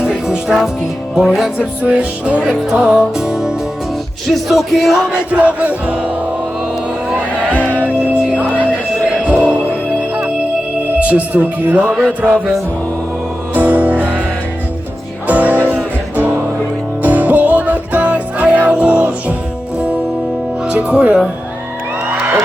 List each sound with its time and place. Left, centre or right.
0.0 s music: centre
1.8 s music: right
2.5 s music: centre
5.1 s music: right
7.5 s music: left
7.8 s music: right
10.8 s speech: right
13.5 s music: right
15.3 s music: right
17.0 s music: right
20.7 s speech: right
22.1 s music: right